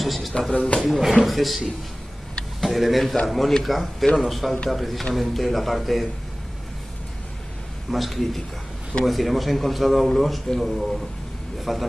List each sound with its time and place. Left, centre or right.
0.0 s a man's voice: centre
0.5 s speech: centre
0.8 s a man's voice: centre
7.9 s a man's voice: centre